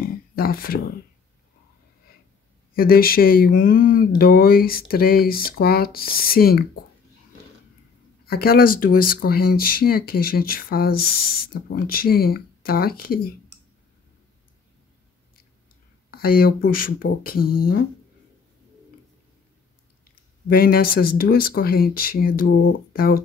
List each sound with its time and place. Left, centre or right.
0.0 s a sound: left
2.7 s speech: left
8.3 s speech: left
16.1 s speech: left
20.4 s speech: left